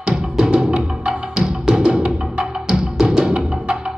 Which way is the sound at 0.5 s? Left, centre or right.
Right.